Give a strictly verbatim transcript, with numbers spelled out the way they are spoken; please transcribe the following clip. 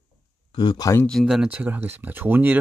그 과잉 진단은 책을 하겠습니다. 좋은 일을.